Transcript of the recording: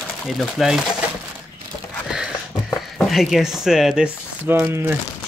It looks like. I guess this one.